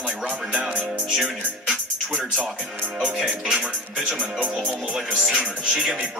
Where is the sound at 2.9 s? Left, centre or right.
Centre.